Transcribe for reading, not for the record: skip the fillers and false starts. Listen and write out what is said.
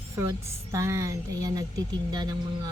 Fruit stand. Ayan, nagtitinda ng mga